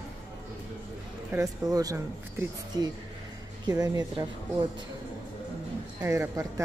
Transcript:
Расположен в 30 километров от аэропорта.